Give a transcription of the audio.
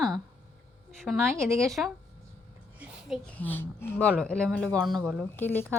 শোনাই, এদিকে এসো। বলো, এলোমেলো বর্ণ বলো, কি লেখা?